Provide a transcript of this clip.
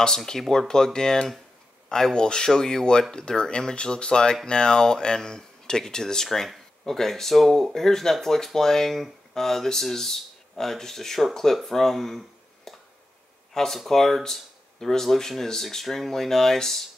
Mouse and keyboard plugged in. I will show you what their image looks like now and take you to the screen. Okay, so here's Netflix playing. This is just a short clip from House of Cards. The resolution is extremely nice.